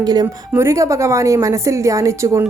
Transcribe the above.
മുരുക ഭഗവാനെ മനസ്സിൽ ധ്യാനിച്ചുകൊണ്ട്.